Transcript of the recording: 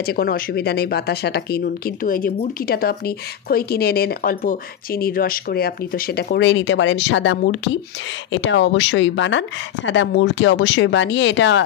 আছে, কোনো অসুবিধা নেই, বাতাসাটা কিনুন। কিন্তু এই যে মুরকিটা তো আপনি খই কিনে এনেন, অল্প চিনির রস করে আপনি তো সেটা করেই নিতে পারেন। সাদা মুরকি এটা অবশ্যই বানান, সাদা মুরকি অবশ্যই বানিয়ে এটা।